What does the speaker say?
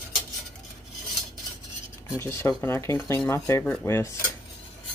I'm just hoping I can clean my favorite whisk.